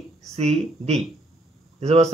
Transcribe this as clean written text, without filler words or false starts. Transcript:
C D. This was.